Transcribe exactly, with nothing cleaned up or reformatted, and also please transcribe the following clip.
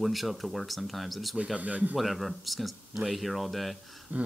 Wouldn't show up to work sometimes. I just wake up and be like, whatever, I'm just gonna lay here all day.